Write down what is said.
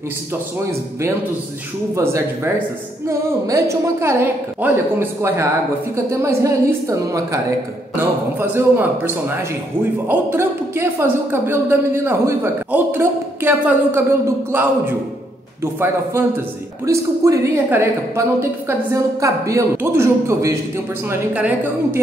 Em situações, ventos e chuvas adversas? Não, mete uma careca. Olha como escorre a água, fica até mais realista numa careca. Não, vamos fazer uma personagem ruiva. Olha o trampo que é fazer o cabelo da menina ruiva, cara. Olha o trampo que é fazer o cabelo do Cláudio, do Final Fantasy. Por isso que o Kuririn é careca, pra não ter que ficar dizendo cabelo. Todo jogo que eu vejo que tem um personagem careca, eu entendo.